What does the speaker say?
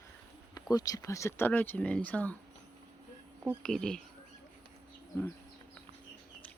꽃이 벌써 떨어지면서 꽃길이.